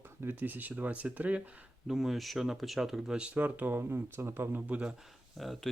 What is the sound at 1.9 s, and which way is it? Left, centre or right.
Speech, centre.